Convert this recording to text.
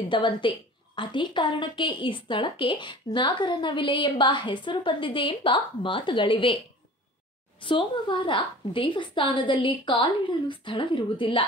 ಇದ್ದವಂತೆ. ಅದೇ ಕಾರಣಕ್ಕೆ ಈ ಸ್ಥಳಕ್ಕೆ ನಾಗರನವಿಲೆ ಎಂಬ ಹೆಸರು ಬಂದಿದೆ ಎಂಬ ಮಾತುಗಳಿವೆ. ಸೋಮವಾರ ದೇವಸ್ಥಾನದಲ್ಲಿ ಕಾಲಿಡಲು ಸ್ಥಳವಿರುವುದಿಲ್ಲ.